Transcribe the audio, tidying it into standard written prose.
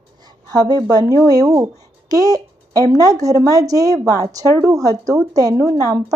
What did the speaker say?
હવે બન્યું એવું કે એમના ઘરમાં જે વાછરડું હતું તેનું નામ પણ.